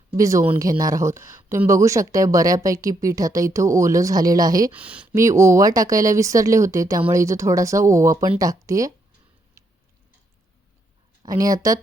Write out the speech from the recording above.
भिजवून घेणार आहोत. तुम्ही बघू शकताय बऱ्यापैकी पीठ आता इथं ओलं झालेलं आहे. मी ओवा टाकायला विसरले होते, त्यामुळे इथं थोडासा ओवा पण टाकते. आणि आता